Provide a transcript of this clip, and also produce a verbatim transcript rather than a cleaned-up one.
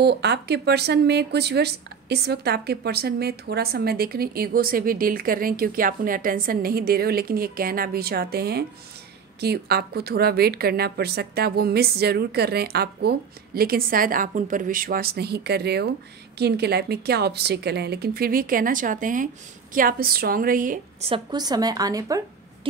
तो आपके पर्सन में कुछ व्यूअर्स इस वक्त आपके पर्सन में थोड़ा सा मैं देख रही हूँ ईगो से भी डील कर रहे हैं, क्योंकि आप उन्हें अटेंशन नहीं दे रहे हो, लेकिन ये कहना भी चाहते हैं कि आपको थोड़ा वेट करना पड़ सकता है। वो मिस ज़रूर कर रहे हैं आपको, लेकिन शायद आप उन पर विश्वास नहीं कर रहे हो कि इनके लाइफ में क्या ऑब्स्टिकल है। लेकिन फिर भी कहना चाहते हैं कि आप स्ट्रांग रहिए, सब कुछ समय आने पर।